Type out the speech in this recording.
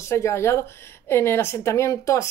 Sellos hallados en el asentamiento.